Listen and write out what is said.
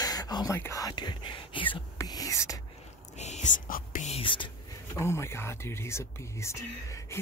Oh my God, dude. He's a beast. He's a beast. Oh my God, dude. He's a beast.